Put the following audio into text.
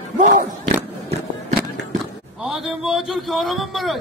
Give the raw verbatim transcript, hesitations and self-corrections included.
Marş! Adem Bağcır Kahramanmaraş.